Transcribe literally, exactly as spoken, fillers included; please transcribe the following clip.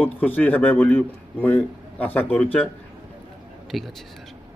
ବହୁତ ଖୁସି ହେବେ ବୋଲି ମୁଇଁ ଆଶା କରୁଛେ। ଠିକ୍ ଅଛି ସାର୍।